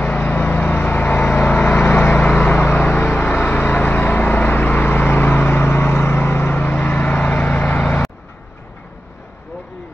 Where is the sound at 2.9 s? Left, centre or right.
Left.